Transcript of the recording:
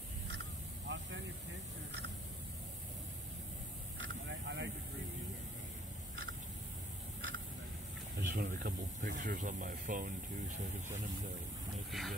I'll send you pictures. I like the green. I just wanted a couple pictures on my phone too, so I could send them to Mike and.